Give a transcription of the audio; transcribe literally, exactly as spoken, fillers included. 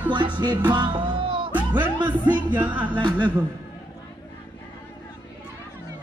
Watch it, man. When me sing, girl, on like level.